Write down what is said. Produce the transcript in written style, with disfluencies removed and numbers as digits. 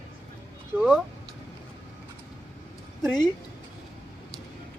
2, 3.